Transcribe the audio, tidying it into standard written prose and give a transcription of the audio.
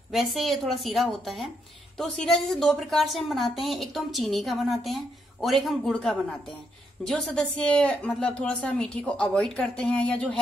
वैसे ये थोड़ा सीरा होता है। तो सीरा जैसे दो प्रकार से हम बनाते हैं, एक तो हम चीनी का बनाते हैं और एक हम गुड़ का बनाते हैं। जो सदस्य मतलब थोड़ा सा मीठे को अवॉइड करते हैं या जो।